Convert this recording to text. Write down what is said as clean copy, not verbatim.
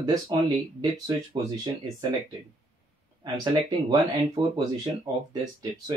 This only dip switch position is selected. I am selecting 1 and 4 position of this dip switch.